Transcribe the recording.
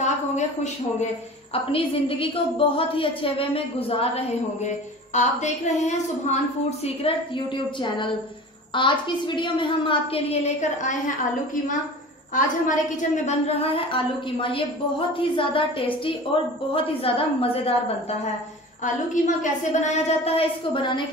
होंगे, खुश होंगे, अपनी ज़िंदगी को बहुत ही अच्छे वे में गुजार रहे होंगे। आप देख रहे हैं Subhan food secret YouTube channel. आज की इस वीडियो में हम आपके लिए लेकर आए हैं आलू कीमा। आज हमारे किचन में बन रहा है आलू कीमा। ये बहुत ही ज़्यादा टेस्टी और बहुत ही ज़्यादा मज़ेदार बनता है। आलू कीमा कैसे बनाया जाता है, इसको बनाने।